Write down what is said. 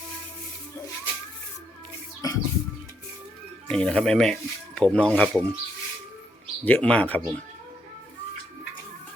นี่นะครับแม่แม่ๆผมน้องครับผม เยอะมากครับผม